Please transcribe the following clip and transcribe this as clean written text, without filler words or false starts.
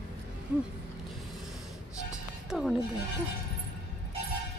ಇಷ್ಟು ತೊಗೊಂಡಿದ್ದಾಯಿತು.